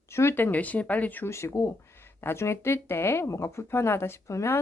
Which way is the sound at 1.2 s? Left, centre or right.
Left.